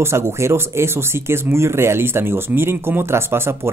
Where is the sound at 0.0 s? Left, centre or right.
Right.